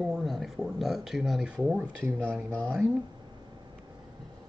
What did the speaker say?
494, 294 of 299.